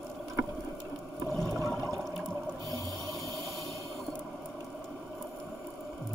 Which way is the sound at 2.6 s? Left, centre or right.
Right.